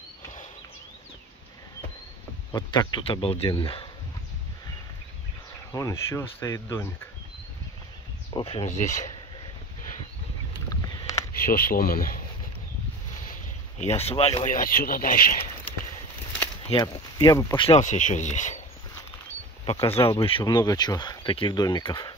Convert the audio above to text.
Вот так тут обалденно. Вон еще стоит домик. В общем, здесь все сломано. Я сваливаю отсюда дальше. Я бы пошлялся еще здесь. Показал бы еще много чего таких домиков.